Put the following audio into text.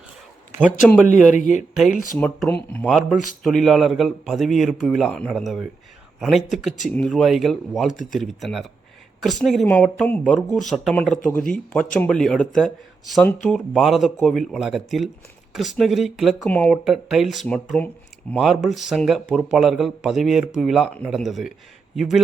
போச்சம்பள்ளி அருகே டைல்ஸ் மற்றும் மார்பிள்ஸ் தொழிலாளர்கள் பதவியேற்பு விழா நடந்தது. அனைத்து கட்சி நிர்வாகிகள் வாழ்த்து தெரிவித்தனர். கிருஷ்ணகிரி மாவட்டம் பர்கூர் சட்டமன்ற தொகுதி போச்சம்பள்ளி அடுத்த சந்தூர் பாரத கோவில் வளாகத்தில் கிருஷ்ணகிரி கிழக்கு மாவட்ட டைல்ஸ் மற்றும் மார்பிள்ஸ் சங்க பொறுப்பாளர்கள் பதவியேற்பு விழா நடந்தது. இவ்விழா.